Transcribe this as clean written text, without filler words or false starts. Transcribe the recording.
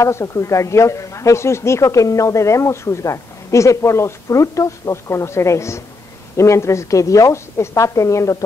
O juzgar Dios. Jesús dijo que no debemos juzgar. Dice, por los frutos los conoceréis. Y mientras que Dios está teniendo